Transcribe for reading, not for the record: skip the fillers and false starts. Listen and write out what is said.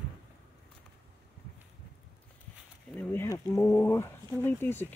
And then we have more. I believe these are